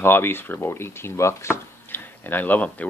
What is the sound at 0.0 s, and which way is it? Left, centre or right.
Chopping, left.